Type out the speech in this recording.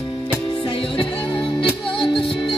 さよならを言おうとして。